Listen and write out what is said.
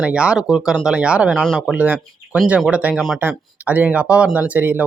நான் யார் குறுக்க இருந்தாலும் யாரை வேணாலும் நான் கொல்லுவேன், கொஞ்சம் கூட தயங்க மாட்டேன். அது எங்கள் அப்பாவாக இருந்தாலும் சரி, இல்லை.